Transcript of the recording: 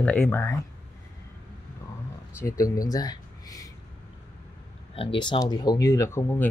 Là êm ái. Đó, chia từng miếng ra. Hàng ghế sau thì hầu như là không có người.